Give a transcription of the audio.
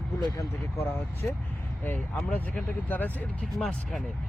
গুলো এখান থেকে করা হচ্ছে। এই আমরা যেখান থেকে দাঁড়াচ্ছি এটা ঠিক মাঝখানে।